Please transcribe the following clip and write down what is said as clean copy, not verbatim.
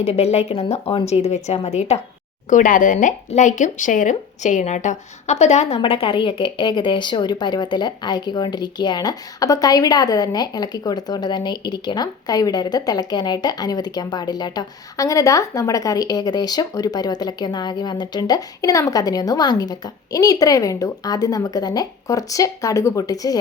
അതിന്റെ ബെല്ലൈക്കൺ ഒന്ന് ഓൺ ചെയ്ത് വെച്ചാൽ മതി കേട്ടോ. കൂടാതെ തന്നെ ലൈക്കും ഷെയറും ചെയ്യണം കേട്ടോ. അപ്പോൾ ഇതാ നമ്മുടെ കറിയൊക്കെ ഏകദേശം ഒരു പരുവത്തിൽ ആക്കിക്കൊണ്ടിരിക്കുകയാണ്. അപ്പോൾ കൈവിടാതെ തന്നെ ഇളക്കി കൊടുത്തുകൊണ്ട് തന്നെ ഇരിക്കണം. കൈവിടരുത്, തിളയ്ക്കാനായിട്ട് അനുവദിക്കാൻ പാടില്ല കേട്ടോ. അങ്ങനെ ദാ നമ്മുടെ കറി ഏകദേശം ഒരു പരുവത്തിലൊക്കെ ഒന്ന് ആകി വന്നിട്ടുണ്ട്. ഇനി നമുക്കതിനെ ഒന്ന് വാങ്ങി വെക്കാം. ഇനി ഇത്രയേ വേണ്ടൂ. ആദ്യം നമുക്ക് തന്നെ കുറച്ച് കടുക് പൊട്ടിച്ച്.